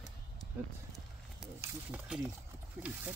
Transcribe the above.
But it's looking pretty effective.